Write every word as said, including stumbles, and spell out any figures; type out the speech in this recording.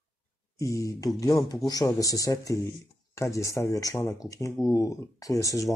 I dok Dylan pokušava da se seti kad je stavio članak u knjigu, čuje se zvono.